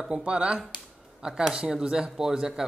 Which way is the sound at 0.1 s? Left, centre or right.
Right.